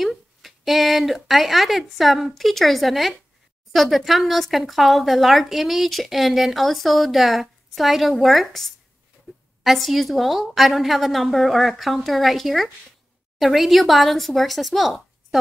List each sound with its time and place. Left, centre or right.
0.0 s speech: centre
9.3 s a sound: right
9.6 s speech: centre